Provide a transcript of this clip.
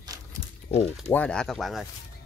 Ồ, quá đã các bạn ơi.